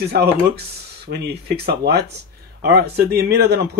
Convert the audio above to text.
This is how it looks when you fix up lights. Alright, so the emitter that I'm